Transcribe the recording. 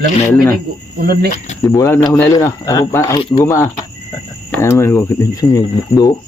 Nylon na. Unod ni. Di bulan na ako nylon ah. Ako pa ako guma ah. Ay man ko sini do.